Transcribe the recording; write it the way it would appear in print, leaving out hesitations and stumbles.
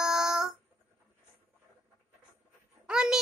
অনেক।